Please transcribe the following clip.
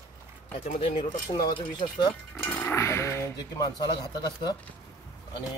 त्याच्यामध्ये न्यूरोटॉक्सिन नावाचं विष असतं आणि जे की माणसाला घातक असतं आणि.